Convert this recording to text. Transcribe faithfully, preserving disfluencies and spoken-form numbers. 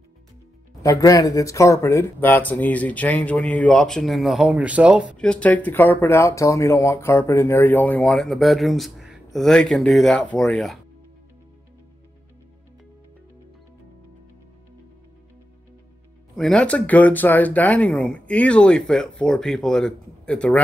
Now granted, it's carpeted. That's an easy change when you option in the home yourself. Just take the carpet out, tell them you don't want carpet in there, you only want it in the bedrooms. They can do that for you. I mean, that's a good sized dining room. Easily fit four people at, a, at the